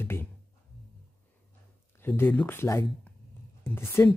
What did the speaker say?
Beam. So they looks like in the center.